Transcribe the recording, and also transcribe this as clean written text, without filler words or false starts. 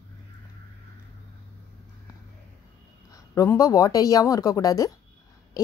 ரொம்ப வாட்டரியாகவும் இருக்கக்கூடாது.